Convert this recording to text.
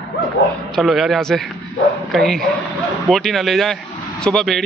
चलो यार यहाँ से कहीं बोटी ना ले जाए, सुबह भेड़।